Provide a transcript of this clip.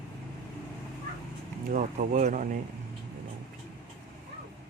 หลอด power เนาะอันนี้